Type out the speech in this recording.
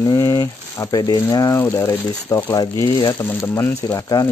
Ini APD-nya udah ready stock lagi ya teman-teman, silahkan.